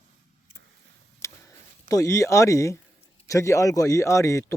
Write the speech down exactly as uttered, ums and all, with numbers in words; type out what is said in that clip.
또 이 알이 저기 알과 이 알이 또.